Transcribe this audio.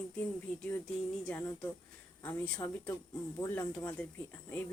একদিন ভিডিও দিইনি জানো তো, আমি সবই তো বললাম তোমাদের এই।